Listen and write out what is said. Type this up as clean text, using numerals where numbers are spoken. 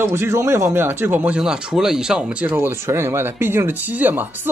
在武器装备方面啊，这款模型呢，除了以上我们介绍过的全刃以外呢，毕竟是七剑嘛，四。